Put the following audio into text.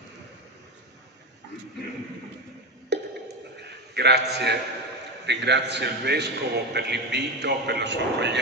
Grazie, ringrazio il Vescovo per l'invito, per la sua accoglienza.